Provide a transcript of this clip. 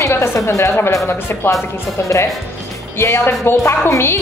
Até Santo André, ela trabalhava na ABC Plaza aqui em Santo André. E aí ela teve que voltar comigo.